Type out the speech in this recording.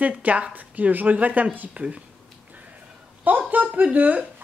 Cette carte que je regrette un petit peu. En top 2,